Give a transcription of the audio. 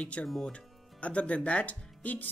Picture mode. Other than that, each